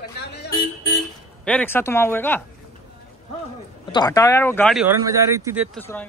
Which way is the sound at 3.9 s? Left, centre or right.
Centre.